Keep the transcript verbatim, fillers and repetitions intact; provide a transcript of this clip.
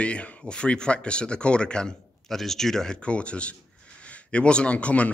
Or free practice at the Kodokan, that is judo headquarters. It wasn't uncommon.